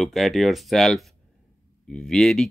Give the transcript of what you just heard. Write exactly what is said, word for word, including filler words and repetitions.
Look at yourself very.